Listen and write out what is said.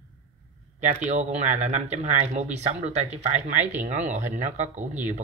Ratio con này là 5.2, mobi sóng đôi tay trái phải, máy thì ngó ngoại hình nó có cũ nhiều.